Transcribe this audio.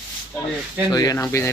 So yun ang binili.